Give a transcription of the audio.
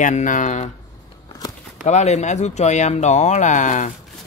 Đèn các bác lên mã giúp cho em đó là.